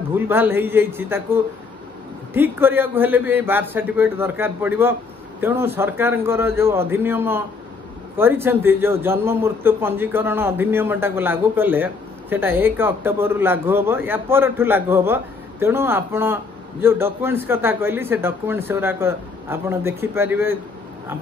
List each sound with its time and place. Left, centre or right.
0.1 s speech: centre